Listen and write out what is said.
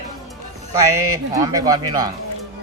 ใส่หอมไปก่อนพี่น้อง